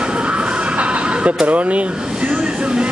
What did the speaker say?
Pepperoni.